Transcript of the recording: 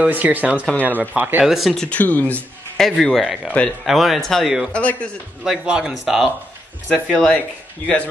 Always hear sounds coming out of my pocket. I listen to tunes everywhere I go. But I wanted to tell you, I like this vlogging style because I feel like you guys are